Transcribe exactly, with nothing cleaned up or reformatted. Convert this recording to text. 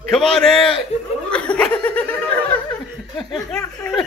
Come on, Aunt.